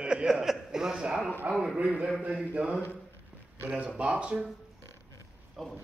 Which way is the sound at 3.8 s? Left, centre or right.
Right.